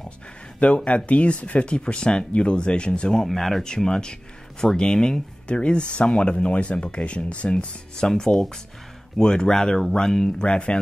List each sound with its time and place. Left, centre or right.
0.6 s speech: left; by 3.3 s centre
3.3 s speech: centre
3.6 s speech: centre
5.5 s speech: left